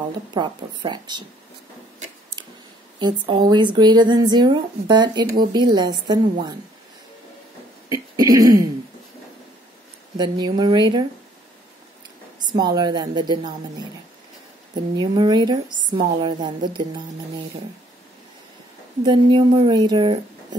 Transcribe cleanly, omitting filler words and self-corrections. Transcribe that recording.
A proper fraction. It's always greater than 0, but it will be less than 1. The numerator smaller than the denominator. The numerator smaller than the denominator. The numerator